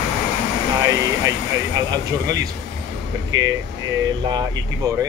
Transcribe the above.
Al giornalismo, perché il timore.